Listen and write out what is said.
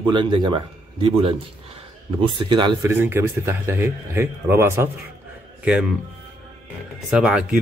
بولندي يا جماعة، دي بولندي. نبص كده على ال freezing capacity بتاعتها اهي، اهي رابع سطر كام؟ 7 كيلو.